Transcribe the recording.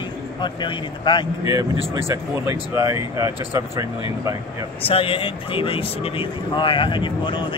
Odd million in the bank. Yeah, we just released that quarterly today, just over 3 million in the bank. Yep. So your NPV is significantly higher, and you've got all